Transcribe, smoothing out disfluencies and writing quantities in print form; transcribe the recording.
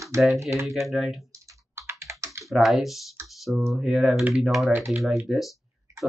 Then here you can write price. So here I will be now writing like this. So